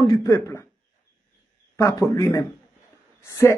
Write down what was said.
Du peuple, pas pour lui-même. C'est